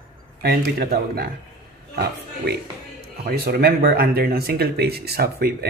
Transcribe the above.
Ayan po yung tinatawag na half wave. Okay, so remember, under ng single phase is half wave.